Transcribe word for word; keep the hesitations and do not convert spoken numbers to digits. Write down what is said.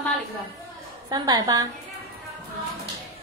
八零的，三百八。